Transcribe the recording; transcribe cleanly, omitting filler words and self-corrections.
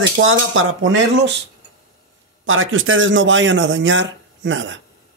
Adecuada para ponerlos, para que ustedes no vayan a dañar nada.